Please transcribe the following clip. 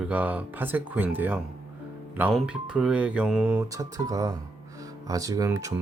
가 파세코인데요. 라온피플의 경우 차트가 아직은 좀